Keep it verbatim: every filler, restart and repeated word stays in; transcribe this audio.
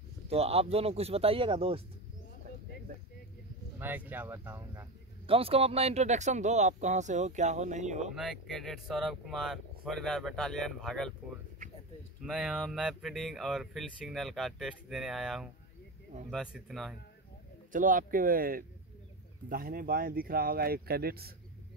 तो आप दोनों कुछ बताइएगा दोस्त। मैं क्या बताऊंगा, कम से कम अपना इंट्रोडक्शन दो, आप कहाँ से हो, क्या हो, नहीं हो। मैं cadet Saurabh Kumar, four Bihar battalion, Bhagalpur. मैं यहाँ मैप रीडिंग और फील्ड सिग्नल का टेस्ट देने आया हूँ, बस इतना ही। चलो, आपके दाहिने बाएं दिख रहा होगा एक कैडेट्स।